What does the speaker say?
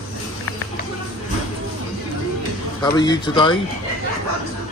How are you today?